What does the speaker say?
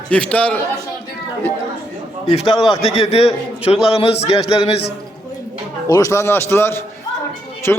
İftar vakti girdi. Çocuklarımız, gençlerimiz oruçlarını açtılar.